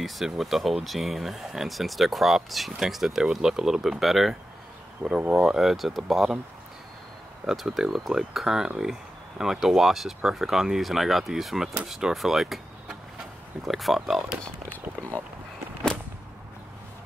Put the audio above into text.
With the whole jean, and since they're cropped, she thinks that they would look a little bit better with a raw edge at the bottom. That's what they look like currently. And like the wash is perfect on these, and I got these from a thrift store for like, I think like $5. Just open them up.